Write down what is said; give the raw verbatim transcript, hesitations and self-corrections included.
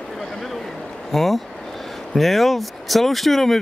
No, mě jel celou šňůru mi.